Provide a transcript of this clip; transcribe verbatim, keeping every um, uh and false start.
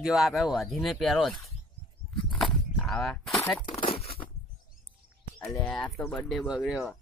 જો આપે વધીને પહેરો જ આવા. હટ. અલે, આ તો બર્થડે બગડ્યો.